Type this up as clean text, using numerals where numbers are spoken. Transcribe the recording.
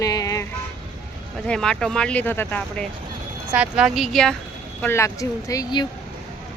ને બધાએ માટો મારી લીધો હતા. આપણે 7 વાગી ગયા, કલાક જેવું થઈ ગયું.